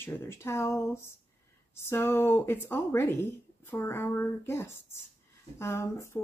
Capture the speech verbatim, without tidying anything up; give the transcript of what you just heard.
Sure there's towels. So it's all ready for our guests. Um, for